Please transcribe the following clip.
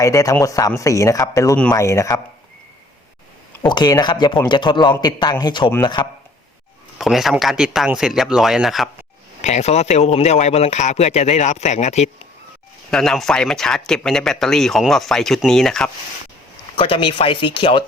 ได้ทั้งหมด 3 สีนะครับ เป็นรุ่นใหม่นะครับ โอเคนะครับ เดี๋ยวผมจะทดลองติดตั้งให้ชมนะครับ ผมจะทำการติดตั้งเสร็จเรียบร้อยแล้วนะครับ แผงโซลาร์เซลล์ผมได้ไว้บนหลังคาเพื่อจะได้รับแสงอาทิตย์ เรานำไฟมาชาร์จเก็บไว้ในแบตเตอรี่ของหลอดไฟชุดนี้นะครับ ก็จะมีไฟสีเขียว